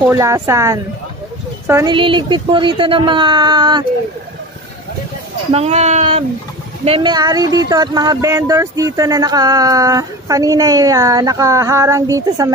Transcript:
Pulasan. So nililigpit po rito ng mga may-ari dito at mga vendors dito na kanina nakaharang dito sa